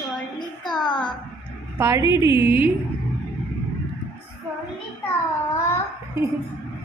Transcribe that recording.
சொல்லித்தா. படிடி. சொல்லித்தா.